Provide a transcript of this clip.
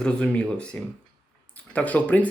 Зрозуміло всім. Так що, в принципі,